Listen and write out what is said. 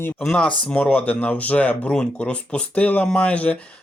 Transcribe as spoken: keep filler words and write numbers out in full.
У нас смородина вже бруньку розпустила майже.